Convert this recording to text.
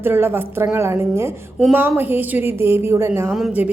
വസ്ത്രങ്ങൾ അണിഞ്ഞ് ഉമാമഹേശ്വരി ദേവിയുടെ നാമം.